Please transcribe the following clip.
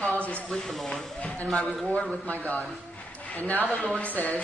Cause is with the Lord, and my reward with my God. And now the Lord says,